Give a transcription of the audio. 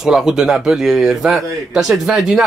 Sur la route de Nabeul, t'achètes 20 dinars.